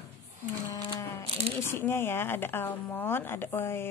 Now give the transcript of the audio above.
Nah, ini isinya ya, ada almond, ada